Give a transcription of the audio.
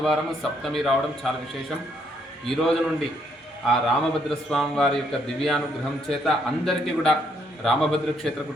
వారము సప్తమి రావడం చాలా విశేషం. ఈ రోజు నుండి ఆ రామభద్రస్వామి వారి యొక్క దివ్యానుగ్రహం చేత అందరికీ కూడా రామభద్ర క్షేత్ర.